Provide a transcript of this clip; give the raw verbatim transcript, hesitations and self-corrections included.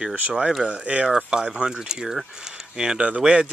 Here, so I have a A R five hundred here, and uh, the way I